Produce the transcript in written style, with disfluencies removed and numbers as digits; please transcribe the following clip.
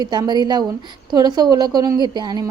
पितांबरी लावून थोडंसं ओलं करून घेते आणि.